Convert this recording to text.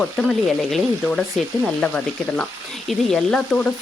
கொத்தமல்லி இலைகளையும் இதோட சேர்த்து நல்லா வதக்கிடலாம். இது எல்லாத்தோட.